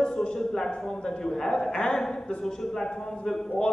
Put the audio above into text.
Social platform that you have, and the social platforms will all